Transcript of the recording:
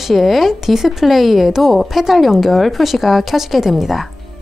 시에 디스플레이에도 페달 연결 표시가 켜지게 됩니다.